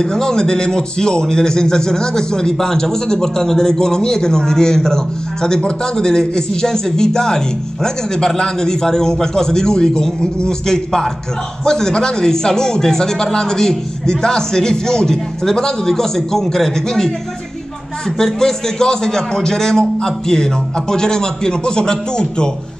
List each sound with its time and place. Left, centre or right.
0.0 s a man's voice: centre
18.1 s a man's voice: centre